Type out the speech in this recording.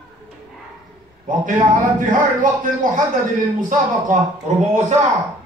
بقي على انتهاء الوقت المحدد للمسابقة ربع ساعة.